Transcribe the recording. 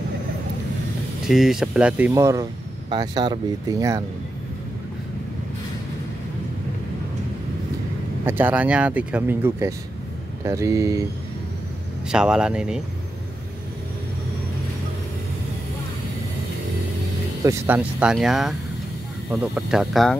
Di sebelah timur Pasar Bitingan. Acaranya 3 minggu guys dari Syawalan ini. Itu stand-standnya untuk pedagang.